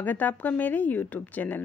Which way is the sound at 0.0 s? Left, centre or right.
Left.